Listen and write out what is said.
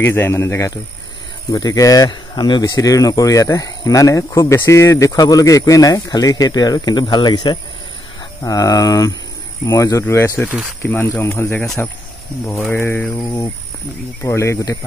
লাগি যায় মানে জেগাটো। গতিকে আমিও বেছি দেৰি নকৰোঁ ইয়াতে। ইমানে খুব বেছি দেখুৱাবলগীয়া একোৱেই নাই, খালি সেইটোৱে আৰু, কিন্তু ভাল লাগিছে। মই য'ত ৰৈ আছোঁ এইটো কিমান জংঘল জেগা চাওক, ভয়ো ওপৰলৈকে গোটেই।